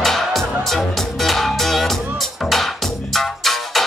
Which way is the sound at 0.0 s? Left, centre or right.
Centre.